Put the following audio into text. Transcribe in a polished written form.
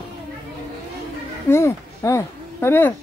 Nih, Babe.